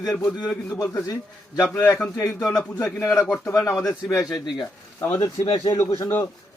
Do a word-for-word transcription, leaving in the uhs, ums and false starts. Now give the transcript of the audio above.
বৌদিদের কিন্তু বলতেছি যে আপনারা এখন থেকে কিন্তু আপনারা পূজা কেনাকাটা করতে পারেন আমাদের সিবিআই থেকে। আমাদের সিবিআই লোকেশন।